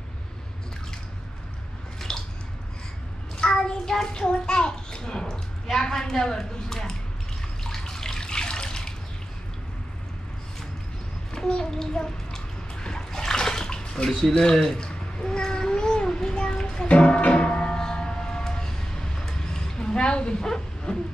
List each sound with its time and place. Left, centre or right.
2.0 s a sound: centre
3.3 s child singing: left
4.1 s bathtub: left
5.7 s a woman's voice: centre
7.6 s water: centre
11.3 s a sound: left
11.8 s a child's voice: left
13.1 s bathtub: centre
14.5 s a woman's voice: centre
14.9 s a sound: left
16.8 s music: left
17.7 s train: left
20.4 s a sound: left